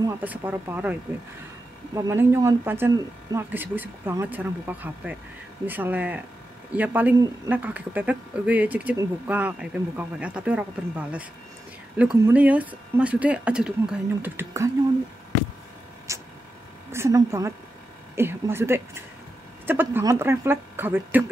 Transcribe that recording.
Apa separo-paro iku. Pamane nyong anu pancen lagi sibuk-sibuk banget, jarang buka HP. Misalnya ya paling nek kaki kepepet gue ya cik-cik buka, kayak buka WA, tapi ora kepen bales. Lha gumune ya maksudnya aja tukang gawe nyong deg-degan, nyong seneng banget. Maksudnya cepet banget refleks gawe deg.